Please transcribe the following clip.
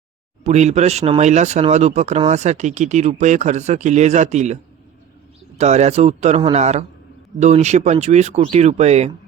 पुढील प्रश्न, महिला संवाद उपक्रमासाठी किती रुपये खर्च केले जातील? तर याचं उत्तर होणार 225 कोटी रुपये.